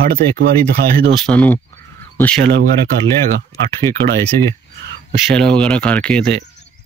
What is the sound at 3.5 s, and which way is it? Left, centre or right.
Speech, centre.